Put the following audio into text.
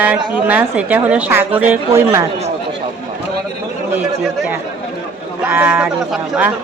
কি মাছ? এটা হলো সাগরের কই মাছ, এই যেটা। আরে বাবা।